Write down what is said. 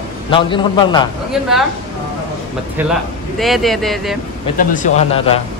Na on·gen konba angna? On·gen ba? Mitela. De, de, de, de. Baita bilsi ong·aha na·ara?